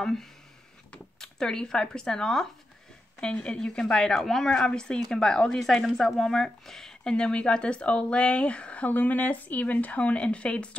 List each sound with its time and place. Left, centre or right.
0.0 s speech: centre; by 8.9 s left
8.9 s speech: left